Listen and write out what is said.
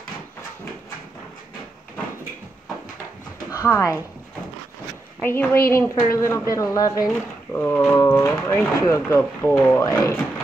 Hi. Are you waiting for a little bit of loving? Oh, aren't you a good boy?